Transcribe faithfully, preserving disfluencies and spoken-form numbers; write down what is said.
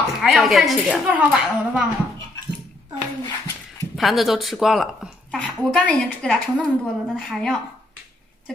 还要，他已经吃多少碗了，我都忘了。盘子都吃光了。他我刚才已经给他盛那么多了，但他还要。